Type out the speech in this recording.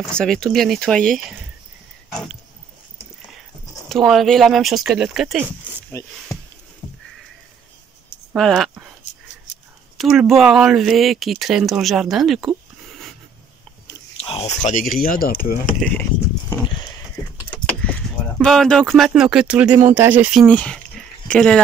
Vous avez tout bien nettoyé. Tout enlevé, la même chose que de l'autre côté. Oui. Voilà. Tout le bois enlevé qui traîne dans le jardin, du coup. Ah, on fera des grillades un peu. Hein. Voilà. Bon, donc maintenant que tout le démontage est fini, quelle est la